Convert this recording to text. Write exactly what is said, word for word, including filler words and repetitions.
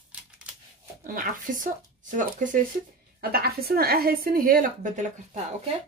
Ama carfiso sida u kasaysid. Hadda carfisadan aa haysani, heela ku bedelo kartaa, okay.